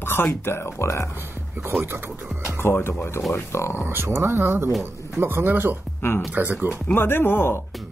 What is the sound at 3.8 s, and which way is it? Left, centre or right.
Speech, right.